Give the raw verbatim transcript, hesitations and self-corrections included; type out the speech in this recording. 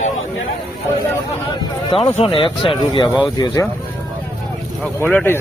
ત્રણસો ને એકસઠ રૂપિયા ભાવ થયો છે. ક્વોલિટી.